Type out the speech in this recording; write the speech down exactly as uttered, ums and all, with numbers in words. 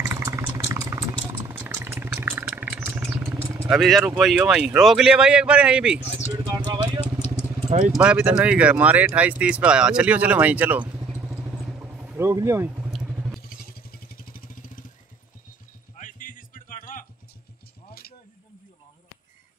अभी यार रुको ही हो वहीं, रोक लिया भाई एक बार यहीं भी। भाई अभी तो नहीं गए मारे, अट्ठाईस तीस पे आया। चलिए चलो वहीं चलो, रोक लिया वहीं।